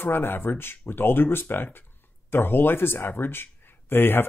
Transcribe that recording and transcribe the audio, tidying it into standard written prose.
Around average, with all due respect. Their whole life is average. They have